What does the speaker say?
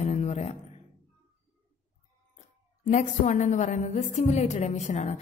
എന്ന് പറയാം. Next one എന്ന് പറയുന്നത് സ്റ്റിമുലേറ്റഡ് എമിഷൻ ആണ്.